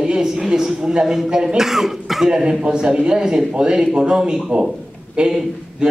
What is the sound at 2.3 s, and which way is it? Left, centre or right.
A man's voice, centre.